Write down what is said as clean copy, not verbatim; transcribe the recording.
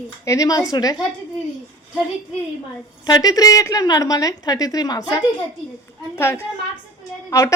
ఎన్ని marks today? 33, 33 marks. 33 ఎట్లా నడమలే? 33 marks? 30, 30, 30. Marks. Out.